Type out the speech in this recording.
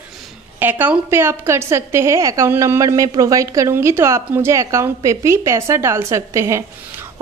Account पे आप कर सकते हैं, अकाउंट नंबर मैं प्रोवाइड करूँगी, तो आप मुझे अकाउंट पे भी पैसा डाल सकते हैं।